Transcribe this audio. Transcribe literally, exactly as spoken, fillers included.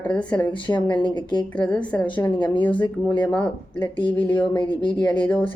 சில விஷயங்கள் நீங்கள் கேட்குறது, சில விஷயங்கள் நீங்கள் மியூசிக் மூலியமாக இல்லை டிவிலேயோ மீ மீடியாலேயோ ஏதோ.